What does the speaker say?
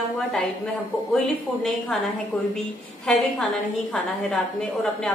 हुआ डाइट में हमको ऑयली फूड नहीं खाना है, कोई भी हैवी खाना नहीं खाना है रात में, और अपने।